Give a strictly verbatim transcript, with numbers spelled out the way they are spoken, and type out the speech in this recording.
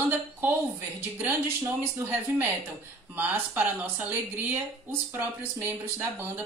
Banda cover de grandes nomes do heavy metal, mas, para nossa alegria, os próprios membros da banda.